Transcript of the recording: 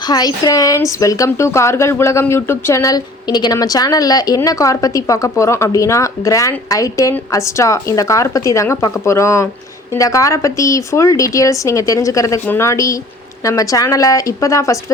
Hi friends, welcome to கார்கள் உலகம் YouTube channel. இன்றைக்கி நம்ம சேனலில் என்ன கார் பற்றி பார்க்க போகிறோம் அப்படின்னா, கிராண்ட் i10 Asta இந்த கார் பற்றி தாங்க பார்க்க போகிறோம். இந்த காரை பற்றி ஃபுல் டீட்டெயில்ஸ் நீங்கள் தெரிஞ்சுக்கிறதுக்கு முன்னாடி நம்ம சேனலை இப்போ தான் ஃபஸ்ட்.